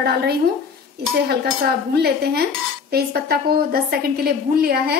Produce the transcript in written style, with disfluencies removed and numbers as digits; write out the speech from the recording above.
डाल रही हूँ, इसे हल्का सा भून लेते हैं। तेज पत्ता को 10 सेकंड के लिए भून लिया है।